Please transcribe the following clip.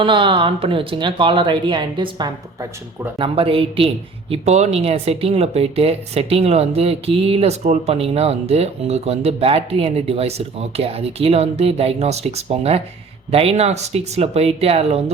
On பண்ணி வச்சுங்க, caller ID and spam protection கூட. நம்பர் 18, இப்போது நீங்கள் செட்டிங்கில் போயிட்டு செட்டிங்கில் வந்து கீழே ஸ்க்ரோல் பண்ணிங்கன்னா வந்து உங்களுக்கு வந்து battery and device இருக்கும். ஓகே, அது கீழே வந்து டயக்னாஸ்டிக்ஸ் போங்க. டயக்னாஸ்டிக்ஸில் போயிட்டு அதில் வந்து